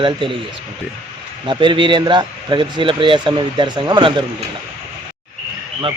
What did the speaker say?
తెలియజేసుకుంటాను. నా పేరు వీరేంద్ర, ప్రగతిశీల ప్రజాస్వామ్య విద్యార్థి సంఘం అనంతపురం జిల్లా. నా.